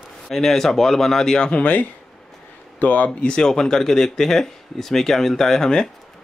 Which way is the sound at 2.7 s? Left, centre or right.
Left.